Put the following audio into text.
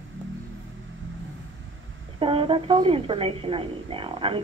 So that's all the information I need now. I'm